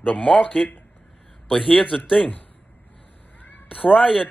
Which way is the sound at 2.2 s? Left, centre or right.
Left.